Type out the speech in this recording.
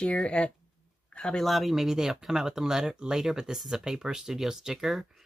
Year at Hobby Lobby. Maybe they'll come out with them later, but this is a Paper Studio sticker.